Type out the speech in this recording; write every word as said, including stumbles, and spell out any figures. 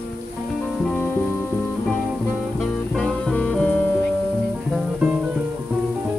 (no speech)